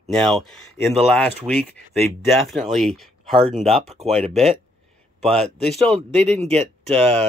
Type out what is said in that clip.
Now, in the last week, they've definitely hardened up quite a bit, but they didn't get